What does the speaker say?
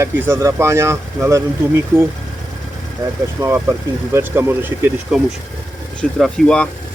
Jakieś zadrapania na lewym tłumiku. Jakaś mała parkingóweczka może się kiedyś komuś przytrafiła.